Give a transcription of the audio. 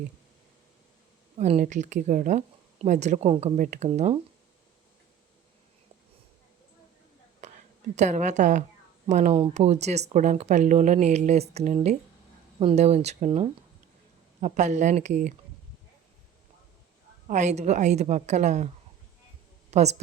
అన్నిటికీ కూడా మధ్యలో కుంకుమ పెట్టుకుందాం. తర్వాత మనం పూజ చేసుకోవడానికి పళ్ళెంలో నీళ్ళు వేసుకునండి, ముందే ఉంచుకున్నాం. ఆ పళ్ళానికి ఐదు పక్కల పసుపు.